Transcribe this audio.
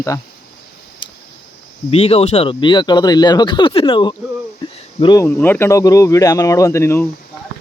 ಅಂತ. ಬೀಗ ಹುಷಾರು, ಬೀಗ ಕಳೆದ್ರೆ ಇಲ್ಲೇ ಇರ್ಬೇಕಾಗುತ್ತೆ ನಾವು. ಗುರು, ನೋಡ್ಕೊಂಡು ಹೋಗಿ ಗುರು, ವೀಡಿಯೋ ಆಮೇಲೆ ಮಾಡುವಂತೆ ನೀನು.